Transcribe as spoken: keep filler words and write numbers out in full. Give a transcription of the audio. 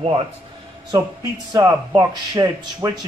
Watts. So pizza box shaped switches.